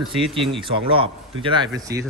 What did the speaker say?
สีจริงอีกสองรอบ ถึงจะได้เป็นสี